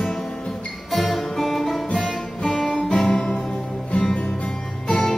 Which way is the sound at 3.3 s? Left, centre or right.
Centre.